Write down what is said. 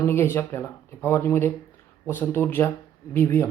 घ्यायची आपल्याला. ते फवारणीमध्ये वसंत ऊर्जा BVM.